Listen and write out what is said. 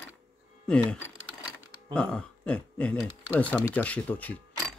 Nie. Nie, len sa mi ťažšie točí.